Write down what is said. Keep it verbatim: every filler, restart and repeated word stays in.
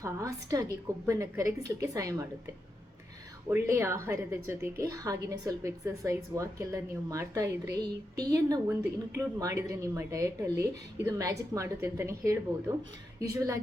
ಫಾಸ್ಟಾಗಿ ಕೊಬ್ಬನ್ನು ಕರಗಿಸಲಿಕ್ಕೆ ಸಹಾಯ ಮಾಡುತ್ತೆ. ಒಳ್ಳೆಯ ಆಹಾರದ ಜೊತೆಗೆ ಹಾಗೆಯೇ ಸ್ವಲ್ಪ ಎಕ್ಸಸೈಸ್, ವಾಕ್ ಎಲ್ಲ ನೀವು ಮಾಡ್ತಾ ಇದ್ದರೆ, ಈ ಟೀಯನ್ನು ಒಂದು ಇನ್ಕ್ಲೂಡ್ ಮಾಡಿದರೆ ನಿಮ್ಮ ಡಯಟಲ್ಲಿ ಇದು ಮ್ಯಾಜಿಕ್ ಮಾಡುತ್ತೆ ಅಂತಲೇ ಹೇಳ್ಬೋದು. ಯೂಶ್ವಲ್ ಆಗಿ.